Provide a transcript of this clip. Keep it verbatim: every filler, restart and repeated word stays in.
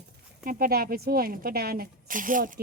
ให้ป้าดาไปช่วยนะป้าดาเนี่ยสุดยอด.